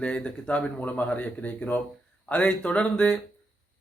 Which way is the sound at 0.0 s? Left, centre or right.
Centre.